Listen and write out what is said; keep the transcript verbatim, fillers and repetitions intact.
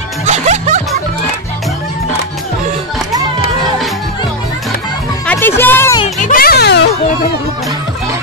Ate Shane, ikaw!